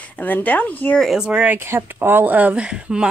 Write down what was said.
And then down here is where I kept all of